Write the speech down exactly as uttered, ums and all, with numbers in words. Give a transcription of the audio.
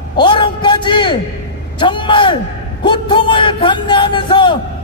얼음까지 정말 고통을 감내하면서.